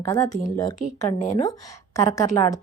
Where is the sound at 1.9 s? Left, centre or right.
Centre.